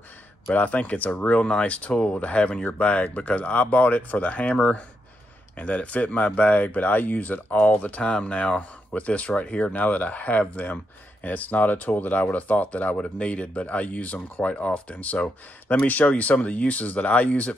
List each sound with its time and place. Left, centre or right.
0.5 s speech: left